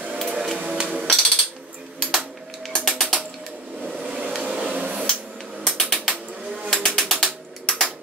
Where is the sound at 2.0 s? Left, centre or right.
Centre.